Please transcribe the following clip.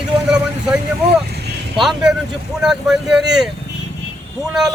500 మంది సైన్యము బాంబే నుంచి పూనాకు బయలుదేరి పూనాలో.